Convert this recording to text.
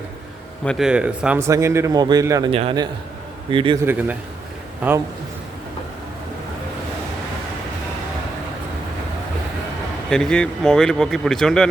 മറ്റേ സാംസങ്ങിന്റെ ഒരു മൊബൈലിലാണ് ഞാൻ വീഡിയോസ് എടുക്കുന്നത്. എനിക്ക് മൊബൈൽ പൊക്കി പിടിച്ചുകൊണ്ട് തന്നെ.